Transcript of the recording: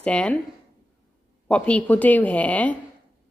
What people do here.